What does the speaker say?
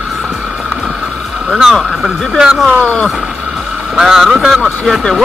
Bueno, en principio para la ruta hemos 7 u